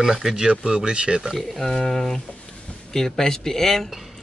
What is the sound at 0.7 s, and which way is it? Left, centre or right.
Speech, right.